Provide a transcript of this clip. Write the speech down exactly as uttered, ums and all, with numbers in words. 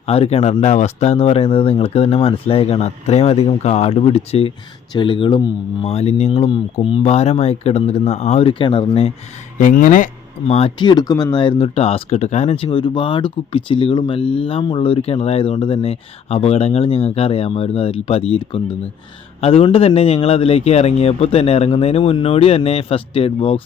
ആ ഒരു കിണറിന്റെ അവസ്ഥ എന്ന് പറയുന്നത് നിങ്ങൾക്ക് തന്നെ മനസ്സിലായി കാണാം. അത്രയും അധികം കാട് പിടിച്ച് ചെളികളും മാലിന്യങ്ങളും കുമ്പാരമായി കിടന്നിരുന്ന ആ ഒരു കിണറിനെ എങ്ങനെ മാറ്റിയെടുക്കുമെന്നായിരുന്നു ടാസ്ക് കേട്ടോ. കാരണം വെച്ചാൽ ഒരുപാട് കുപ്പിച്ചില്ലുകളും എല്ലാം ഉള്ള ഒരു കിണറായതുകൊണ്ട് തന്നെ അപകടങ്ങൾ ഞങ്ങൾക്ക് അറിയാമായിരുന്നു അതിൽ പതിയിരിപ്പുണ്ടെന്ന്. അതുകൊണ്ട് തന്നെ ഞങ്ങൾ അതിലേക്ക് ഇറങ്ങിയപ്പോൾ തന്നെ, ഇറങ്ങുന്നതിന് മുന്നോടി തന്നെ first aid box.